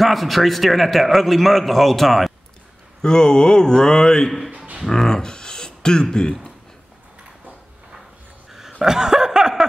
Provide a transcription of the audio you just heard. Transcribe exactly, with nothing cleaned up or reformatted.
Concentrate staring at that ugly mug the whole time. Oh, all right. Uh, stupid.